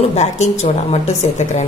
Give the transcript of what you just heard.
Baking soda மட்டும் சேர்த்துக்கிறேன்.